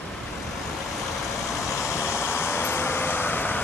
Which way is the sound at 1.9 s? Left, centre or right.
Left.